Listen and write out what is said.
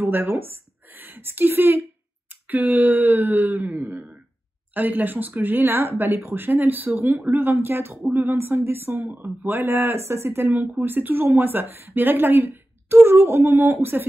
Jours d'avance. Ce qui fait que, avec la chance que j'ai là, bah les prochaines, elles seront le 24 ou le 25 décembre. Voilà, ça c'est tellement cool. C'est toujours moi ça. Mes règles arrivent toujours au moment où ça fait